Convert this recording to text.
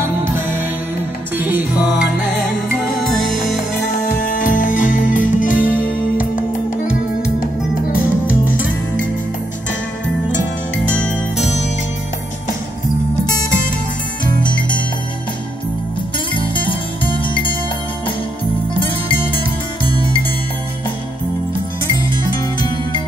Tình chỉ còn em với anh.